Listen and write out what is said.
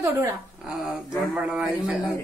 Thodupuzha.